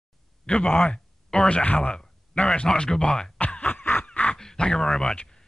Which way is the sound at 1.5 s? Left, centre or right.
Left.